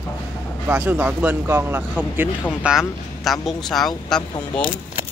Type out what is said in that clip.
Và số điện thoại của bên con là 0908 846 804.